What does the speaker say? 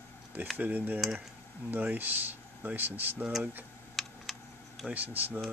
They fit in there nice and snug. Nice and snug.